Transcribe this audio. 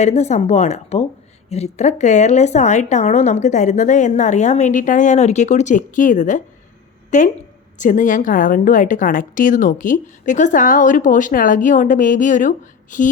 വരുന്ന സംഭവമാണ്. അപ്പോൾ ഇവരിത്ര കെയർലെസ് ആയിട്ടാണോ നമുക്ക് തരുന്നത് എന്നറിയാൻ വേണ്ടിയിട്ടാണ് ഞാൻ ഒരിക്കൽ കൂടി ചെക്ക് ചെയ്തത്. Then ചെന്ന് ഞാൻ കറണ്ടുമായിട്ട് കണക്ട് ചെയ്ത് നോക്കി. Because ആ ഒരു പോർഷൻ ഇളകിയോണ്ട് മേ ബി ഒരു.